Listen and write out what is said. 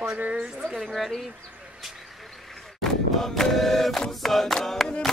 Quarters, getting ready.